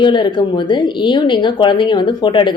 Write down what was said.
இருக்கும்போது ஈவினிங்காக குழந்தைங்க வந்து ஃபோட்டோ எடுக்க.